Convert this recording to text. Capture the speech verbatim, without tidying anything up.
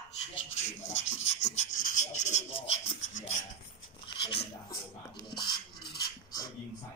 แย่งปืนมาได้ แล้วปู่ก็เนี่ยฮะ คงบันดาลโทสะด้วย ก็ยิงใส่